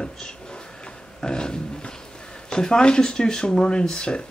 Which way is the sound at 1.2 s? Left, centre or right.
Centre.